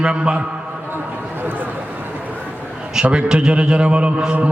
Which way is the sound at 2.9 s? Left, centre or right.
Right.